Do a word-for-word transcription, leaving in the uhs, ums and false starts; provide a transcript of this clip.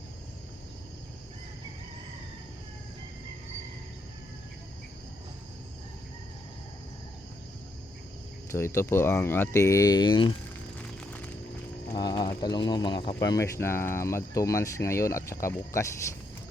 So ito po ang ating uh, talong, no, mga ka-farmers, na mag two months ngayon at saka bukas.